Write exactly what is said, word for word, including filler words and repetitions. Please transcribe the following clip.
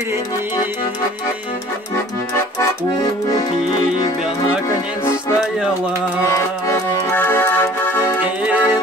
У тебя наконец стояла.